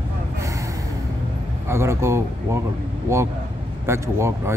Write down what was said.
I gotta go walk back to work, right?